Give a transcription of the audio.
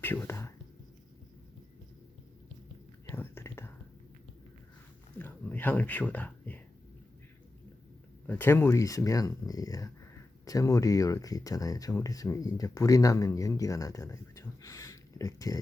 피우다. 향을 드리다. 향을 피우다. 예. 제물이 있으면, 예, 제물이 이렇게 있잖아요. 제물이 있으면 이제 불이 나면 연기가 나잖아요. 그죠? 이렇게.